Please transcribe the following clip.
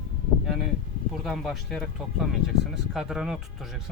Yani buradan başlayarak toplamayacaksınız. Kadranı oturtacaksınız.